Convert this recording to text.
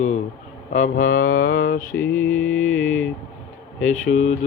আভাসী। হে।